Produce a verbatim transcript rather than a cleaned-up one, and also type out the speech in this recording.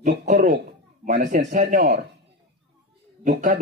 দুঃখ রোগ মানে সেন দুঃখ।